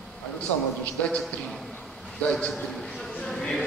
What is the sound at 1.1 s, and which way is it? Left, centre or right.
Speech, centre.